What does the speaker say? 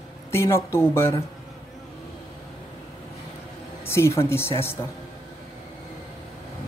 10 oktober 1760.